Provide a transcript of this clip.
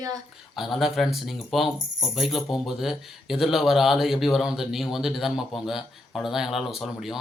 அதனால தான் ஃப்ரெண்ட்ஸ், நீங்கள் பைக்கில் போகும்போது எதிரில் வர ஆள் எப்படி வரோன்னு நீங்கள் வந்து நிதானமாக போங்க. அவ்வளோதான் எங்களால் சொல்ல முடியும்.